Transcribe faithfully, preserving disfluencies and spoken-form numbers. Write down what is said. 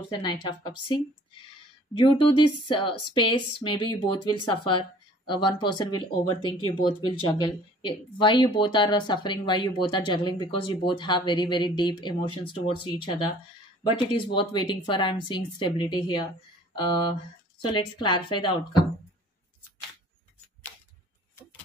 And Knight of Cups. See, due to this uh, space, maybe you both will suffer. Uh, one person will overthink, you both will juggle. Why you both are uh, suffering, why you both are juggling? Because you both have very, very deep emotions towards each other. But it is worth waiting for. I'm seeing stability here. Uh, so let's clarify the outcome.